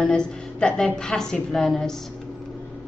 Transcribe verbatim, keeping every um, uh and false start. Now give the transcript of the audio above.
Learners, that they're passive learners.